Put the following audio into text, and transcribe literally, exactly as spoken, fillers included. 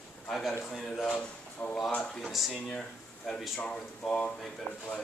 I gotta clean it up a lot, being a senior, gotta be stronger with the ball and make better plays.